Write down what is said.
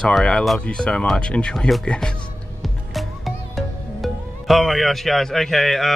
Sorry, I love you so much. Enjoy your gifts. Oh my gosh, guys. Okay,